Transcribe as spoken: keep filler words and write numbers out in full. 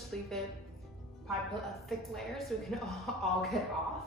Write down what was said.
Leave it, probably put a thick layer so it can all get off.